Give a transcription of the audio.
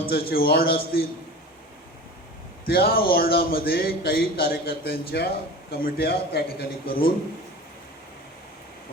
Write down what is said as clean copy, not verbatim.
पंचाचे ward असतील, त्या वॉर्डामध्ये काही कार्यकर्त्यांच्या कमिट्या त्या ठिकाणी करून.